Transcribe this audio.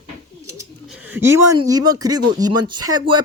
이번 그리고 이번 최고의.